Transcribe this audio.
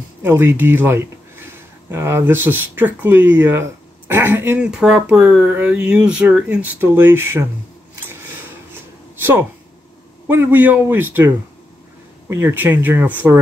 LED light. This is strictly improper user installation. So, what did we always do when you're changing a fluorescent?